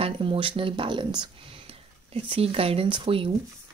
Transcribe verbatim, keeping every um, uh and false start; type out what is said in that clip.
And emotional balance. Let's see guidance for you.